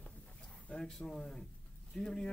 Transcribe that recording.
Excellent. Do you have any